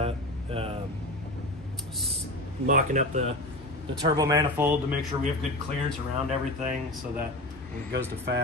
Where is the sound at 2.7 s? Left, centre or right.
Centre.